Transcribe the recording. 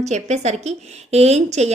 చెప్పేసరికి ఏం చెయ్యాలి?